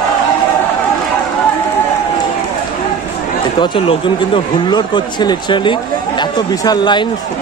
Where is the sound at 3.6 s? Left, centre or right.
Left.